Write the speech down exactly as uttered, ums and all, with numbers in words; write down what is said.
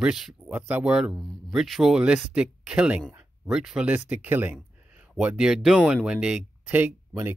Rich, what's that word? Ritualistic killing. Ritualistic killing. What they're doing when they take, when they